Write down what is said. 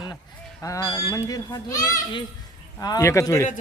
मंदिर हा दोन्ही एकाच वेळी.